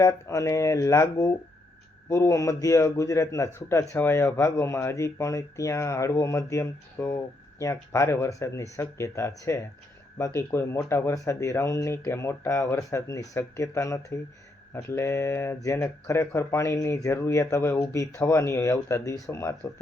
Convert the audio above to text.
ગુજરાત અને લાગુ પૂર્વ મધ્ય ગુજરાતના છૂટાછવાયા ભાગોમાં હજી પણ ત્યાં હળવો મધ્યમ તો ક્યાંક ભારે વરસાદની શક્યતા છે. બાકી કોઈ મોટા વરસાદી રાઉન્ડની કે મોટા વરસાદની શક્યતા નથી. એટલે જેને ખરેખર પાણીની જરૂરિયાત હવે ઊભી થવાની હોય આવતા દિવસોમાં તો.